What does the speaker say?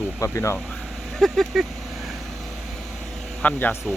สูบครับพี่น้อง พันยาสูบ